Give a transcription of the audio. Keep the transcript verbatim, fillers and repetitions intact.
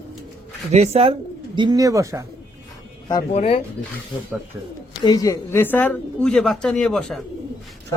Racer ডিম নিয়ে বসা, তারপরে সব বাচ্চা। এই যে রেসার, ওই যে বাচ্চা নিয়ে বসা।